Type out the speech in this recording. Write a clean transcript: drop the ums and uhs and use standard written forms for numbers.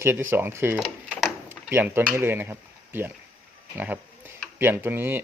เคสที่ 2 คือ เปลี่ยนตัวนี้เลยนะครับ เปลี่ยน นะครับ เปลี่ยนตัวนี้